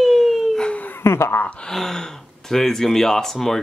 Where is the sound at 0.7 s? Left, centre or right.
Left.